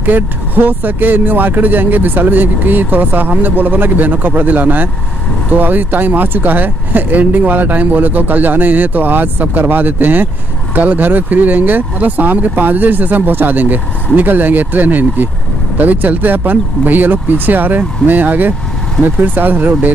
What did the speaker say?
Market हो सके new market जाएंगे, विशाल भी जाएंगे, क्योंकि थोड़ा सा हमने बोला था ना कि बहनों को कपड़ा दिलाना है, तो अभी टाइम आ चुका है, एंडिंग वाला टाइम बोले तो कल जाना ही है, तो आज सब करवा देते हैं। कल घर में फ्री रहेंगे, मतलब शाम के 5 बजे स्टेशन पहुंचा देंगे, निकल जाएंगे, ट्रेन है इनकी। तभी चलते हैं अपन। भैया लोग पीछे आ रहे हैं, मैं आगे, मैं फिर साथ।